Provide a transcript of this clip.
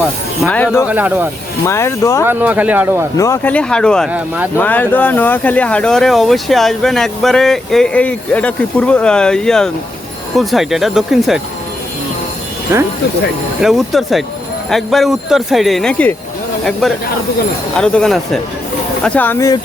মায়ের দোয়া। নোয়াখালী হার্ডওয়ার। মায়ের দোয়া। নোয়াখালী হার্ডওয়ার। নোয়াখালী হার্ডওয়ার। হ্যাঁ, মায়ের দোয়া। মায়ের দোয়া নোয়াখালী হার্ডওয়ারে অবশ্যই আসবেন একবারে। এই এটা কি পূর্ব ইয়া কোন সাইড? এটা দক্ষিণ সাইড? হ্যাঁ, এটা উত্তর সাইড, একবারে উত্তর সাইডে নাকি? একবার আরো দোকান আছে। আচ্ছা, আমি।